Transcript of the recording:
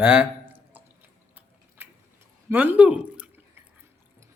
ഏ? വെന്തു.